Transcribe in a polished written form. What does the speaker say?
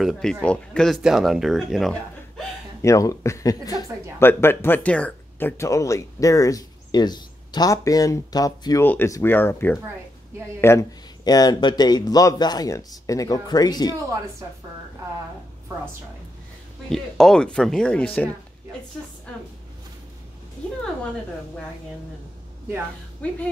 The people, because it's down under, you know. Yeah. You know. It's upside down. But they're totally, there is top end, top fuel as we are up here. Right. Yeah. But they love Valiants and they go crazy. We do a lot of stuff for Australia. We do. Oh, from here you said. Yeah. It's just, you know, I wanted a wagon and yeah. We paid.